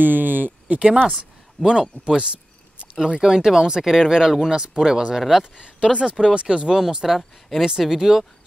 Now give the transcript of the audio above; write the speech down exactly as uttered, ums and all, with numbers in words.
¿Y, y qué más? Bueno, pues lógicamente vamos a querer ver algunas pruebas, ¿verdad? Todas las pruebas que os voy a mostrar en este vídeo.